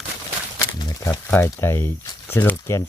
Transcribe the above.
นะครับ ภายใต้สโลแกน